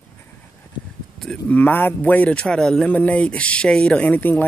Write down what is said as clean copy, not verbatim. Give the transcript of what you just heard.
My way to try to eliminate shade or anything like